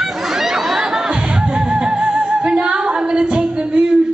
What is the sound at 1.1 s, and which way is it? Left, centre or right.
Music, centre.